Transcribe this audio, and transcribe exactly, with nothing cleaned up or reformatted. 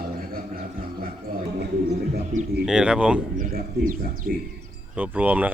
นะครับนะทางวัดก็มาดูนะครับพิธี นี่นะครับผม นะครับที่ศักดิ์สิทธิ์ รวบรวมนะ